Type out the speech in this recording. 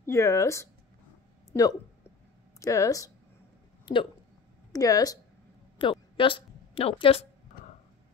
Yes. No. Yes. No. Yes. No. Yes. No. Yes.